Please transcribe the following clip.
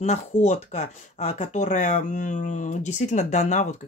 Находка, которая действительно дана вот.